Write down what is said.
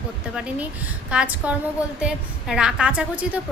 করতে পারিনি। কাজকর্ম বলতে কাচাকুচি তো।